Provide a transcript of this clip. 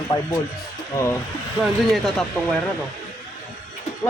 5 volts. Oo. Ngayon, doon niya itatap tong wire na to.